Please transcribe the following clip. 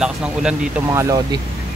Lakas ng ulan dito mga lodi.